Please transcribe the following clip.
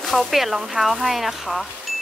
เขาเปลี่ยนรองเท้าให้นะคะ